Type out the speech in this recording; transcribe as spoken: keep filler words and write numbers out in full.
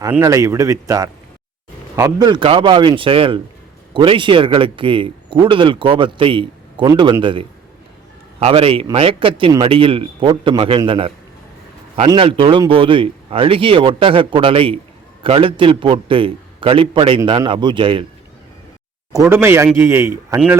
அண்ணலை விடுவித்தார். அப்துல் காபாவின் செயல் குறைஷியர்களுக்கு கூடுதல் கோபத்தை கொண்டு வந்தது. அவரை மயக்கத்தின் மடியில் போட்டு மகிழ்ந்தனர். அண்ணல் தொழும்போது அழுகிய ஒட்டகக் குடலை கழுத்தில் போட்டு களிப்படைந்தான் அபு ஜஹல். கொடுமை அங்கியை அண்ணல்.